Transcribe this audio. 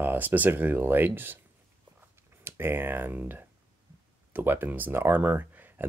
Specifically the legs and the weapons and the armor, and